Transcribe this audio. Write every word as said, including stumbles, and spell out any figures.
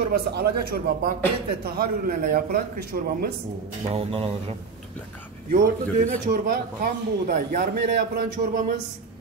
Çorbası alaca çorba, bakliyat ve tahal ürünlerle yapılan kış çorbamız. Ben ondan alacağım. Yoğurtlu dövme çorba, tam buğday, yarma ile yapılan çorbamız.